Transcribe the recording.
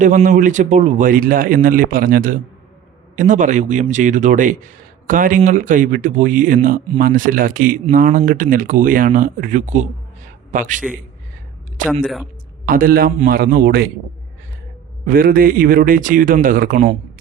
വന്ന് വിളിച്ചപ്പോൾ വരില്ല എന്നല്ലേ പറഞ്ഞത് എന്ന് പറയുകയും ചെയ്തതോടെ കാര്യങ്ങൾ കൈവിട്ടു പോയി എന്ന് മനസ്സിലാക്കി നാണം കെട്ട് നിൽക്കുകയാണ് രുക്കു. പക്ഷേ ചന്ദ്ര അതെല്ലാം മറന്നുകൂടെ? വെറുതെ ഇവരുടെ ജീവിതം തകർക്കണോ?